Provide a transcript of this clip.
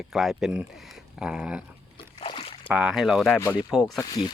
กลายเป็น ปลาให้เราได้บริโภคสักกี่